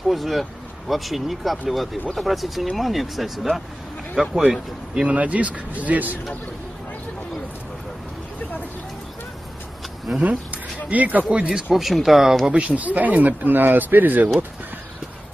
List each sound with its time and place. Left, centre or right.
0.1 s speech: centre
5.0 s speech: right
10.2 s speech: right
11.5 s speech: centre
12.4 s speech: right